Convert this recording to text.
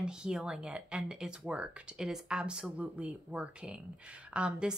healing it, and it's worked. It is absolutely working. This